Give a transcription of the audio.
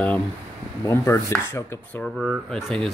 Bumper, the shock absorber, I think